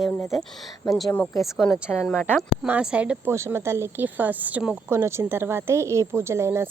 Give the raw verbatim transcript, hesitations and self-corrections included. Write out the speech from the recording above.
దేవుని అయితే మంచిగా మొక్కేసుకొని వచ్చానమాట. మా సైడ్ పోషమ్మ తల్లికి ఫస్ట్ మొక్కుకొని వచ్చిన తర్వాతే ఏ పూజలైనా.